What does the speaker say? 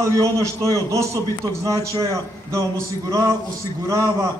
Ali ono što je od osobitog značaja da vam osigurava.